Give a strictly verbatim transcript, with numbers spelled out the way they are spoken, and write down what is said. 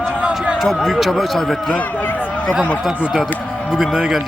Çok büyük çaba sarf ettiler. Kapanmaktan kurtardık. Bugünlere geldik.